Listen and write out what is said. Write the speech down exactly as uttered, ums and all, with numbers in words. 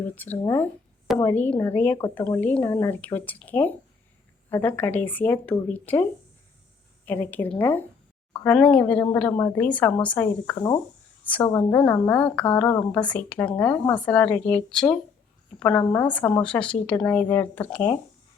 வச்சுருங்க. இந்த மாதிரி நிறைய கொத்தமல்லி நான் நறுக்கி வச்சுருக்கேன். அதை கடைசியாக தூவிட்டு இறக்கிருங்க. குழந்தைங்க விரும்புகிற மாதிரி சமோசா இருக்கணும். ஸோ வந்து நம்ம காரம் ரொம்ப சேர்க்கலங்க. மசாலா ரெடி ஆயிடுச்சு. இப்போ நம்ம சமோசா ஷீட்டு தான் இதை எடுத்திருக்கேன்.